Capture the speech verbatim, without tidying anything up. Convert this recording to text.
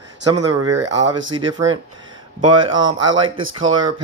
Some of them are very obviously different. But um, I like this color.